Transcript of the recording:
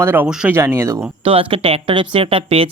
তোমাদের অবশ্যই জানিয়ে দেবো। তো আজকে ট্র্যাক্টর এফসির একটা পেজ।